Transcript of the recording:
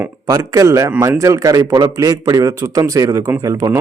பற்களில் மஞ்சள் கரை போல பிளேக் படிவதை சுத்தம் செய்யறதுக்கும் ஹெல்ப் பண்ணும்.